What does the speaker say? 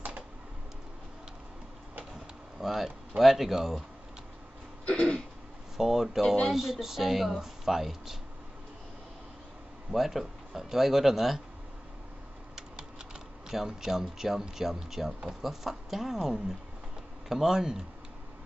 Right, where to go? Four doors saying fight. Where do I go down there? Jump, jump, jump, jump, jump. Oh, go fuck down. Come on.